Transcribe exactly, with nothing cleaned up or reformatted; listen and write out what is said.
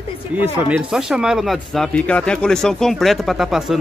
Isso, família, só chamar ela no WhatsApp aí que ela tem a coleção completa pra tá passando.